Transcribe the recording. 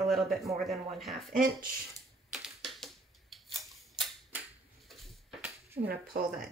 A little bit more than 1/2 inch. I'm going to pull that